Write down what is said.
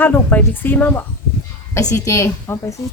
าลูกไปบิ๊กซีมาบ่ ไปซีเจ เอาไปซี